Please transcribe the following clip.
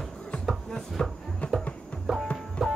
Yes.